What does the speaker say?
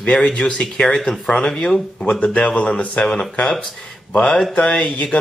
Very juicy carrot in front of you with the Devil and the Seven of Cups, but you're